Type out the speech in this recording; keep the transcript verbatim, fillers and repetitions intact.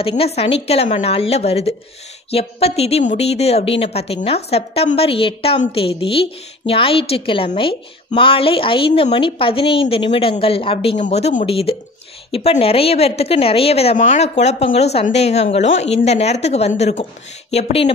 பார்த்திங்கன்னா சனிக்கிழமை நாளில் வருது. எப்போ திதி முடியுது அப்படின்னு பார்த்திங்கன்னா செப்டம்பர் எட்டாம் தேதி ஞாயிற்றுக்கிழமை மாலை ஐந்து மணி பதினைந்து நிமிடங்கள் அப்படிங்கும்போது முடியுது. இப்போ நிறைய பேர்த்துக்கு நிறைய விதமான குழப்பங்களும் சந்தேகங்களும் இந்த நேரத்துக்கு வந்திருக்கும். எப்படின்னு.